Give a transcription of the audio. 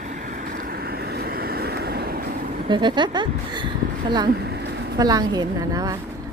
ฝรั่งฝรั่งเห็นนะนะว่า